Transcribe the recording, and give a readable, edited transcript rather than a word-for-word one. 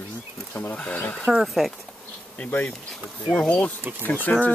You're coming up at it. Perfect. Anybody? 4 holes? Consensus?